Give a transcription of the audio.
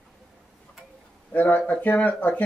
And I can't.